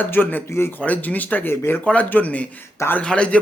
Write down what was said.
জন্যে, তুই এই ঘরের জিনিসটাকে বের করার জন্যে তার ঘাড়ে যে।